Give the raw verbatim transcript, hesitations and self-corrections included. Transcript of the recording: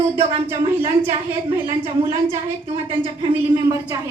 उद्योग आमच्या महिलांचे आहेत, महिलांच्या मुलांचे आहेत किंवा त्यांच्या फॅमिली मेंबरचे आहेत.